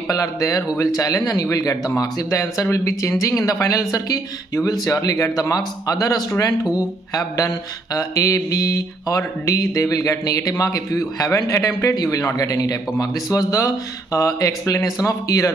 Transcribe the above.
People are there who will challenge and you will get the marks. If the answer will be changing in the final answer key, you will surely get the marks. Other student who have done A, B or D, they will get negative mark. If you haven't attempted, you will not get any type of mark. This was the explanation of error.